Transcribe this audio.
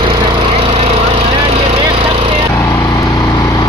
ये देख सकते हैं।